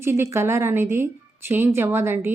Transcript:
Chilli colour అనేది change అవ్వదండి.